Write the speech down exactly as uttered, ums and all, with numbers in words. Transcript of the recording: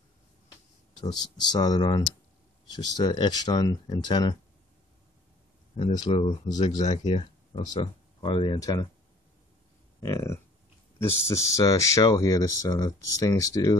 So it's soldered on. It's just a etched on antenna. And this little zigzag here, also part of the antenna. Yeah, this this uh, shell here, this uh, stainless steel.